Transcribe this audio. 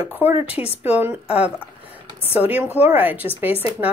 A quarter teaspoon of sodium chloride, just basic.